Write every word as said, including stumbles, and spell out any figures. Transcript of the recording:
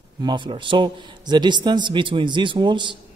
muffler. So the distance between these walls.